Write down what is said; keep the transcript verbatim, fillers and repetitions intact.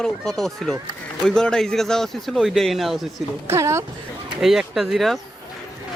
কত ছিল, ওই গলাটা এই জায়গায় যাওয়া উচিত ছিল, ওইটাই এনে উচিত ছিল। খারাপ। এই একটা জিরাফ।